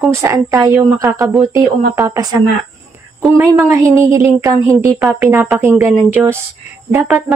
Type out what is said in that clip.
Kung saan tayo makakabuti o mapapasama. Kung may mga hinihiling kang hindi pa pinapakinggan ng Diyos, dapat